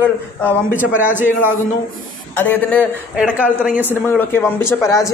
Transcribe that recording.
വമ്പിച്ച പരാജയങ്ങളാകുന്നു. അദ്ദേഹത്തിന്റെ ഇടക്കാലത്തിറങ്ങിയ സിനിമകളൊക്കെ വമ്പിച്ച പരാജയം.